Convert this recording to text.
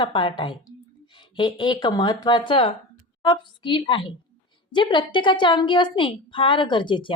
Part आहे. हे एक महत्त्वाचं सॉफ्ट स्किल आहे, जे प्रत्येकाच्या अंगी असणे फार गरजेचे आहे.